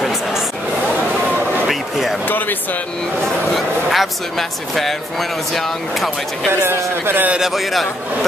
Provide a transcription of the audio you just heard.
Princess. BPM. Gotta be certain, absolute massive fan from when I was young. Can't wait to hear it. Better Devil You Know.